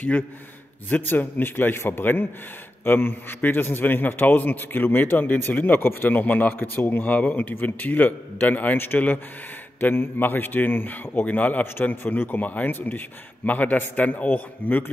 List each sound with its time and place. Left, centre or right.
0.8 s a man's voice: left
11.2 s speech: left